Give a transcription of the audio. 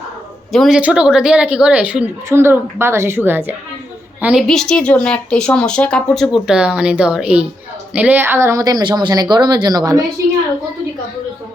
যেমন এই যে ছোটো গোটা দিয়ে রাখি ঘরে, সুন্দর বাতাসে শুকায় যায়। মানে বৃষ্টির জন্য একটাই সমস্যা, কাপড় চোপড়টা মানে দেওয়ার, এই নাহলে আল্লাহর মধ্যে এমনি সমস্যা নেই, গরমের জন্য ভালো। মেশিনে আরো কতটি কাপড়।